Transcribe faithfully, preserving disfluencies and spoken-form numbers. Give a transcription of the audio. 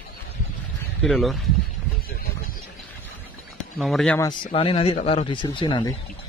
Iki lho, Lur. Nomornya Mas Lani nanti tak taruh di deskripsi nanti.